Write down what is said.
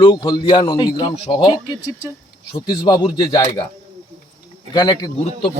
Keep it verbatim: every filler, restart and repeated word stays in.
হলদিয়া, নন্দীগ্রাম সহ সতীশবাবুর যে জায়গা, এখানে একটি গুরুত্বপূর্ণ।